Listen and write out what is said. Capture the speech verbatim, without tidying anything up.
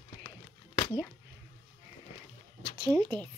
Yeah. Do this.